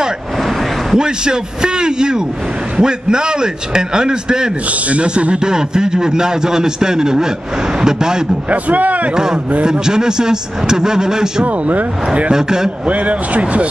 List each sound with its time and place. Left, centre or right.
0.4 s vehicle: centre
0.9 s a man's voice: right
4.6 s speech: right
5.0 s a man's voice: right
8.5 s a man's voice: right
9.1 s a man's voice: right
11.4 s speech: right
12.3 s a man's voice: right
12.8 s speech: right